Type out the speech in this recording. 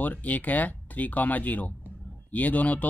एक है 3, 0, ये दोनों तो।